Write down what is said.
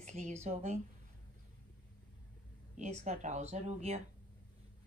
Sleeves हो गई, ये इसका ट्राउज़र हो गया।